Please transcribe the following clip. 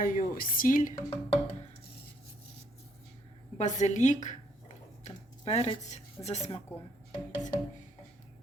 Сіль, базилік, там, перець за смаком. Дивіться.